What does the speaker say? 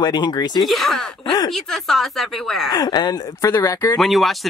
Sweaty and greasy? Yeah, with pizza sauce everywhere. And for the record, when you watch the